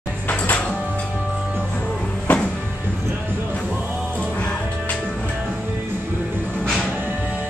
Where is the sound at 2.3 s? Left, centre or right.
Left.